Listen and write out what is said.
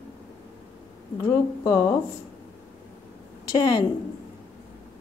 Group of 10.